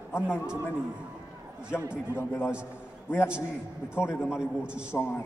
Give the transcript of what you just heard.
Unknown to many, these young people don't realise, we actually recorded a Muddy Waters song on our